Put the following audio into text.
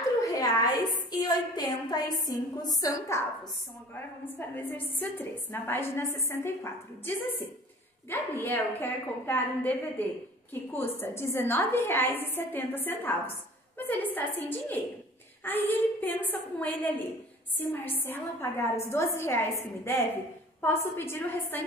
R$ 4,85. Então, agora vamos para o exercício 3, na página 64. Diz assim: Gabriel quer comprar um DVD que custa R$ 19,70, mas ele está sem dinheiro. Aí ele pensa com ele ali: se Marcela pagar os R$ 12 que me deve, posso pedir o restante.